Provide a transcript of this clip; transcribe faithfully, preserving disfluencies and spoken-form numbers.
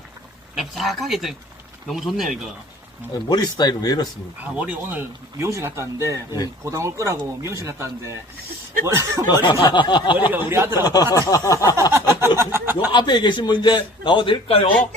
맵싹하게 또 너무 좋네요, 이거. 아니, 머리 스타일은 왜 이렇습니까? 아, 머리 오늘 미용실 갔다 왔는데, 예. 고당 올 거라고 미용실 갔다 왔는데, 머리, 머리가, 머리가 우리 아들하고 똑같아. 요 앞에 계신 분 이제 나와도 될까요?